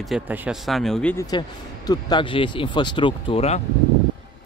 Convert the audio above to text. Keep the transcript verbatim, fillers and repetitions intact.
Где-то сейчас сами увидите. Тут также есть инфраструктура.